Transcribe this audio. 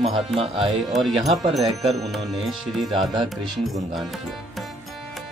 महात्मा आए और यहाँ पर रहकर उन्होंने श्री राधा कृष्ण गुणगान किया।